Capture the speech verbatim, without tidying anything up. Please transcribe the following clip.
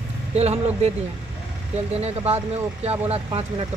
तेल हम लोग दे दिए। तेल देने के बाद में वो क्या बोला, पाँच मिनट।